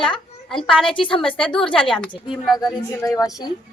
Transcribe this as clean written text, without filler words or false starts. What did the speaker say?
आणि पाण्याची समस्या दूर झाली आमची. भीमनगर येथील रहिवासी.